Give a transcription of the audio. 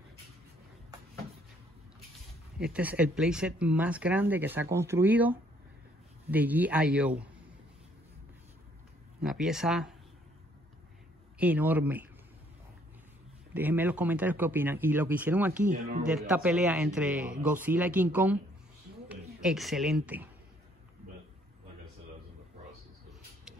Este es el playset más grande que se ha construido de G.I. Joe. Una pieza enorme. Déjenme en los comentarios qué opinan. Y lo que hicieron aquí de esta pelea entre Godzilla y King Kong, excelente.